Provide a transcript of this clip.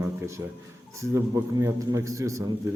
Arkadaşlar. Siz de bu bakımı yaptırmak istiyorsanız